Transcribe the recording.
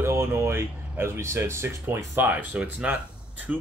Illinois, as we said, 6.5. So it's not too